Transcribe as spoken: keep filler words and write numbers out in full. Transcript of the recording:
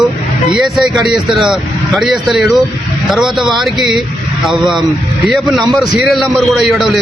ESI cut చేస్తారు cut చేస్తలేడు. తర్వాత వారికి PF number, serial number కూడా ఇవ్వడం లేదు.